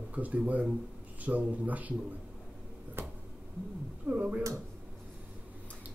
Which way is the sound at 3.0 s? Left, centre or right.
Right.